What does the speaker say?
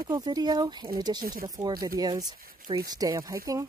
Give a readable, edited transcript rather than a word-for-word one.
Video in addition to the 4 videos for each day of hiking.